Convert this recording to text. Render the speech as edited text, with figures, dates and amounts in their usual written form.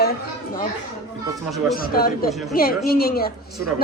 No. I podsmażyłaś najpierw i później wrzuciłaś? Nie, nie, nie, nie. Surowe.